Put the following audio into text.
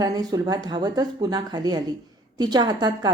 सुलभा धावतच पुन्हा खाली आली. तिच्या हातात.